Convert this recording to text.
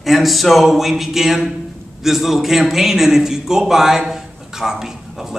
And so we began this little campaign, and if you go buy a copy of